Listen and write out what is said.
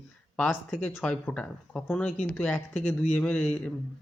5 থেকে 6 ফোঁটা, কখনোই কিন্তু 1 থেকে 2 ml।